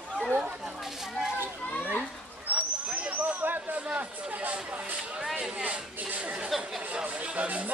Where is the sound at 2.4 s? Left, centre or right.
Right.